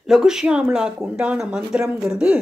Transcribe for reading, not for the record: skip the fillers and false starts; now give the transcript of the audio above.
லகுஷ்யாமலாக்கு உண்டான மந்திரம்ங்கிறது.